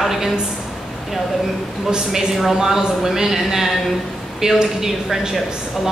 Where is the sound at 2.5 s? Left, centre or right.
Centre.